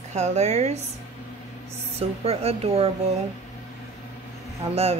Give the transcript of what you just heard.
Colors, super adorable. I love